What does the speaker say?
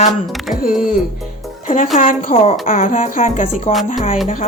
ำก็คือ ธนาคารกสิกรไทยนะคะ